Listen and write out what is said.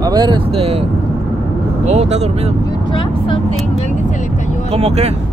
A ver, este. Oh, está dormido. You dropped something. Alguien se le cayó algo. ¿Cómo qué?